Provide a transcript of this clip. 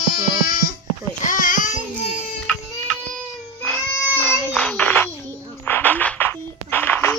Will play.